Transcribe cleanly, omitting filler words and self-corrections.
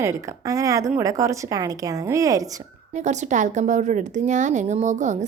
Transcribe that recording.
ഒരുക്കം. അങ്ങനെ അതും കൂടെ കുറച്ച് കാണിക്കാമെന്നങ്ങ് വിചാരിച്ചു. പിന്നെ കുറച്ച് ടാൽക്കം പൗഡർ എടുത്ത് ഞാനങ്ങ് മുഖം അങ്ങ്